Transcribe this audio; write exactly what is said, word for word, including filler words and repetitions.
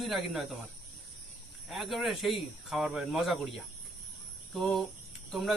নাগিন নয় তোমার, একেবারে সেই খাবার পাবেন মজা করিয়া। তো তোমরা।